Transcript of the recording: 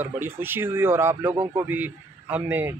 बड़ी खुशी हुई और आप लोगों को भी हमने।